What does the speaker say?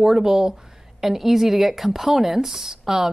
Affordable and easy to get components.